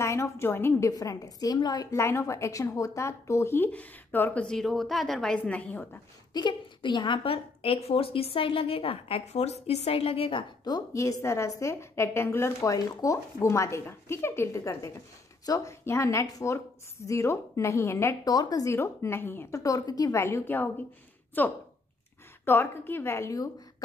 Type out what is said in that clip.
Line of joining different है। Same line of action होता तो ही टॉर्क जीरो होता, अदरवाइज नहीं होता। ठीक है, तो यहाँ पर एक फोर्स इस साइड लगेगा, एक फोर्स इस साइड लगेगा, तो ये इस तरह से रेक्टेंगुलर कॉइल को घुमा देगा, ठीक है, टिल्ट कर देगा। सो यहाँ net force zero नहीं है, net torque zero नहीं है, तो टॉर्क की वैल्यू क्या होगी? सो टॉर्क की वैल्यू।